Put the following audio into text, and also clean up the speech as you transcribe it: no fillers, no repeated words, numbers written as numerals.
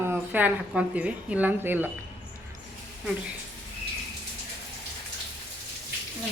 Fan ಹಾಕ್ಕೊತೀವಿ, ಇಲ್ಲಾಂದ್ರೆ ಇಲ್ಲ ನೋಡಿರಿ.